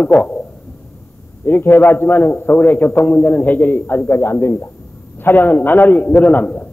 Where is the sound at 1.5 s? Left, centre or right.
Left.